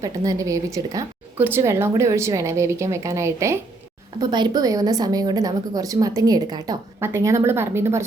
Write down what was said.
പെട്ടെന്ന് തന്നെ വേവിച്ചെടുക്കാം. കുറച്ച് വെള്ളം കൂടി ഒഴിച്ച് വേണേ വേവിക്കാൻ വെക്കാനായിട്ടേ. അപ്പോൾ പരിപ്പ് വേവുന്ന സമയം കൊണ്ട് നമുക്ക് കുറച്ച് മത്തങ്ങ എടുക്കാം കേട്ടോ. മത്തങ്ങ നമ്മൾ പറമ്പിൽ നിന്ന്.